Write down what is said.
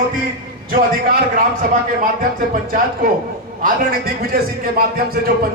होती। जो अधिकार ग्राम सभा के माध्यम से पंचायत को आदरणीय दिग्विजय सिंह के माध्यम से जो।